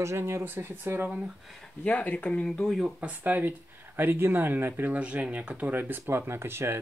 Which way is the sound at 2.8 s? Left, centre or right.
Right.